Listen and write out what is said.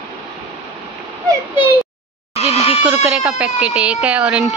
जिनकी कुरकुरे का पैकेट एक है और इनकी।